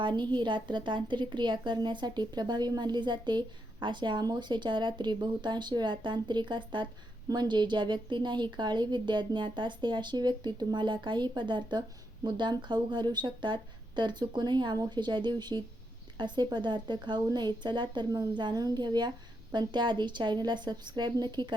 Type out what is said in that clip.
आणि ही रात्र तांत्रिक क्रिया करण्यासाठी प्रभावी मानली जाते. अशा अमावस्येच्या रात्री बहुतांश वेळा तांत्रिक असतात. म्हणजे ज्या व्यक्तींना ही काळी विद्या ज्ञात असते अशी व्यक्ती तुम्हाला काही पदार्थ मुद्दाम खाऊ घालू शकतात. तर चुकूनही अमावस्येच्या दिवशी असे पदार्थ खाऊ नये. चला तर मग जाणून घेऊया, पण त्याआधी चॅनलला सबस्क्राईब नक्की करा.